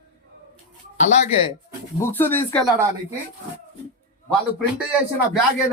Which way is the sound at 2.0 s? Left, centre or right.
Centre.